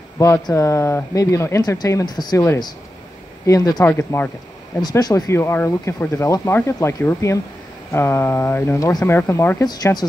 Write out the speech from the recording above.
but maybe, you know, entertainment facilities in the target market. And especially if you are looking for developed market like European, you know, North American markets, chances